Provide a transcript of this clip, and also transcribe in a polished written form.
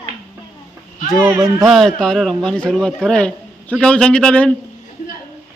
જેવો બંધ થાય તારે રમવાની શરૂઆત કરે. શું કહેવું સંગીતાબેન?